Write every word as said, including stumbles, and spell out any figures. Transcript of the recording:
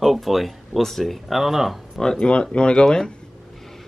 Hopefully. We'll see. I don't know. What, you want, you wanna go in?